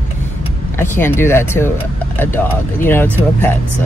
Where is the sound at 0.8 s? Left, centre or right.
Centre.